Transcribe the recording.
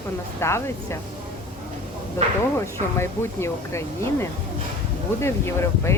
Вона ставиться до того, що майбутнє України буде в.